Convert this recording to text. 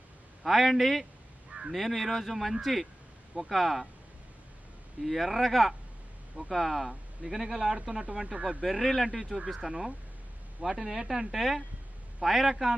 Hi అండి, నేను ఈరోజు మంచి ఒక ఎర్రగా ఒక నిగనిగలాడుతున్నటువంటి ఒక బెర్రీ లాంటివి చూపిస్తాను. వాటిని ఏంటంటే ఫైరకాన్.